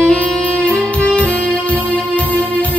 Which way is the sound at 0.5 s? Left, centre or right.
Left.